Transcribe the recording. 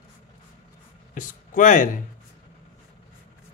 square.